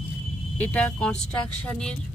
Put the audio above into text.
এটা কনস্ট্রাকশনের।